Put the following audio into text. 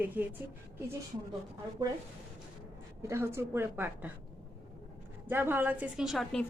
দেখিয়েছি, কি যে সুন্দর। আর উপরে এটা হচ্ছে উপরের পার্টটা। যার ভালো লাগছে স্ক্রিনশট নিয়ে।